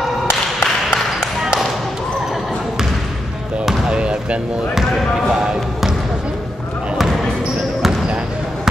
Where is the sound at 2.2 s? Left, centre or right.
Centre.